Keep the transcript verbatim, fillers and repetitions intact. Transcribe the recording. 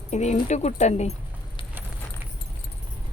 ఇది ఇంటి కుట్టండి.